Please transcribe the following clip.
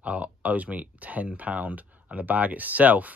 owes me £10, and the bag itself.